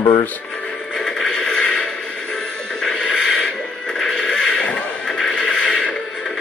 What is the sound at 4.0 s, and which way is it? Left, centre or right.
Neigh, centre.